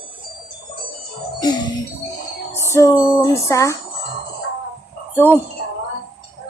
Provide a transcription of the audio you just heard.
ซูมซะ ซูม